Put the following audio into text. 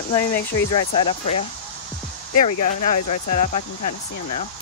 Let me make sure he's right side up for you. There we go. Now he's right side up. I can kind of see him now.